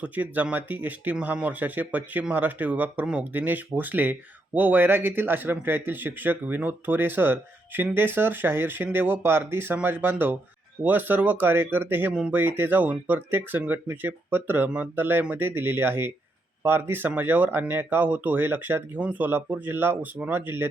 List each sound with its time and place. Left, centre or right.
0.0 s speech: centre